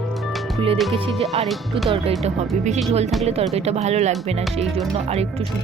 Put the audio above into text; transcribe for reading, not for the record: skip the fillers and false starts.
খুলে দেখেছি যে আর একটু তরকারিটা হবে, বেশি ঝোল থাকলে তরকারিটা ভালো লাগবে না, সেই জন্য আর একটু।